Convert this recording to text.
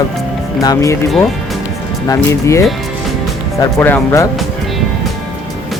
নামিয়ে দিব। নামিয়ে দিয়ে তারপরে আমরা।